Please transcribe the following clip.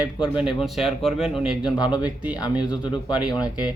করবেন এবং শেয়ার করবেন। উনি একজন ভালো ব্যক্তি, আমিও যতটুকু পারি ওনাকে।